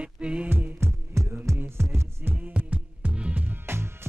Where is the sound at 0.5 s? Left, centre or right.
Right.